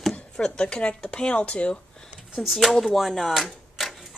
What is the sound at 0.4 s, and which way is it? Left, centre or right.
Speech, left.